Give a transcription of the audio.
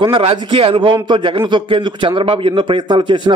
కొన్న రాజకీయ అనుభవంతో జగన్ తొక్కేందుకు చంద్రబాబు ఎన్నో ప్రయత్నాలు చేసినా.